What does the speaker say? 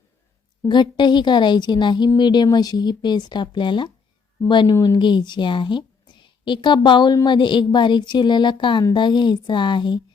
घट्टही करायची नाही, मीडियम अशी ही पेस्ट आपल्याला बनवून घ्यायची आहे. एका बाउलमध्ये एक बारीक चिरलेला कांदा घ्यायचा आहे.